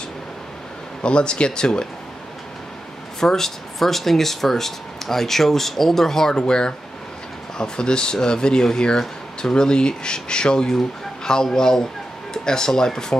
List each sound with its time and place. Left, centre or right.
1.0 s speech: left
3.2 s speech: centre